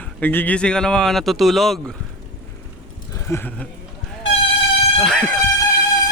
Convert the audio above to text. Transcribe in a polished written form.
Nagigising ka ng mga natutulog.